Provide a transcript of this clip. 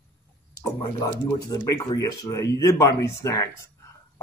Oh my God, you went to the bakery yesterday. You did buy me snacks.